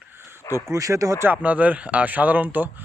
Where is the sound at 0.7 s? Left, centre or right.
Right.